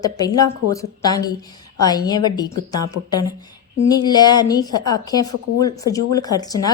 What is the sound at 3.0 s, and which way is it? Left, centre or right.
Speech, left.